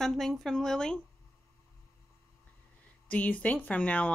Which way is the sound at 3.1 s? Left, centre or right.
Centre.